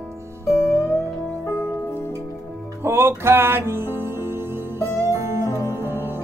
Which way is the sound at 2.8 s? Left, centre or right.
Right.